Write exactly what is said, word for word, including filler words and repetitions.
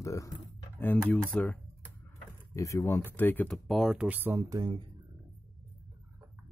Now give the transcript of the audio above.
The end user, if you want to take it apart or something.